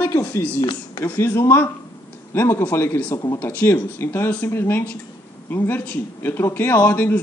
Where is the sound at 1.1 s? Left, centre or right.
Left.